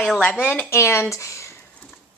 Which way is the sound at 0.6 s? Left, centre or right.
Left.